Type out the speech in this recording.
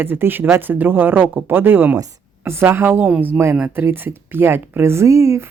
2022 року. Подивимось. Загалом в мене 35 призивів.